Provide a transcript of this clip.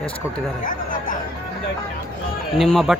ಎಷ್ಟು ಕೊಟ್ಟಿದ್ದಾರೆ ನಿಮ್ಮ.